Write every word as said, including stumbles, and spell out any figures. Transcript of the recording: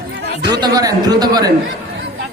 দ্রুত করেন, দ্রুত করেন।